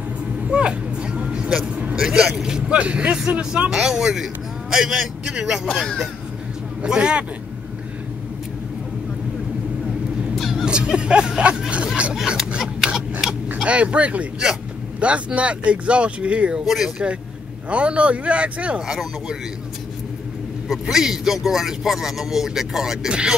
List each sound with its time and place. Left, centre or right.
0.5 s vehicle: centre
2.0 s speech: centre
3.8 s a man's voice: centre
6.9 s speech: centre
10.3 s vehicle: centre
10.6 s speech: centre
12.4 s a sound: centre
13.7 s speech: right
16.6 s speech: centre
17.6 s speech: right
18.9 s speech: centre
20.8 s speech: centre